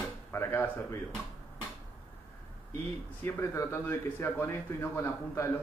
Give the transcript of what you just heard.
Para que haga ese ruido. Y siempre tratando de que sea con esto y no con la punta de los